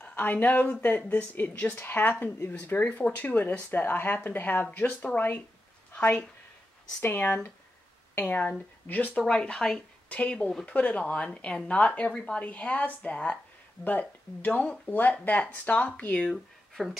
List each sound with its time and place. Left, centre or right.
0.1 s a woman's voice: left
7.0 s speech: left
8.1 s a sound: left
8.8 s speech: left
9.3 s a woman's voice: left
16.3 s speech: centre